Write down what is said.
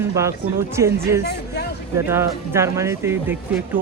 বা কোনো চেঞ্জেস যেটা জার্মানিতে দেখতে একটু।